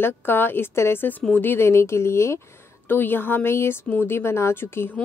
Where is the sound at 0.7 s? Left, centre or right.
Left.